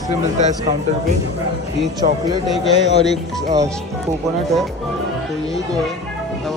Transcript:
मिलता है इस काउंटर पे। ये चॉकलेट एक है और एक कोकोनट है, तो यही दो है। अब।